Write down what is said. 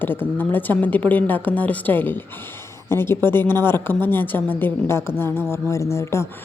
വറുത്തെടുക്കുന്നത്. നമ്മൾ ചമ്മന്തിപ്പൊടി ഉണ്ടാക്കുന്ന ഒരു സ്റ്റൈലിൽ. എനിക്കിപ്പോൾ ഇതിങ്ങനെ വറക്കുമ്പോൾ ഞാൻ ചമ്മന്തി ഉണ്ടാക്കുന്നതാണ് ഓർമ്മ വരുന്നത് കേട്ടോ.